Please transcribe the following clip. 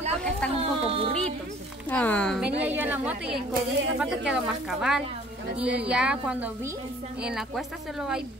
Porque están un poco burritos. Ah. Venía yo en la moto y con esos zapatos quedó más cabal. Y ya cuando vi, en la cuesta solo hay